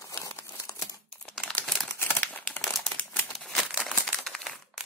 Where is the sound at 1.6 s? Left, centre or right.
Centre.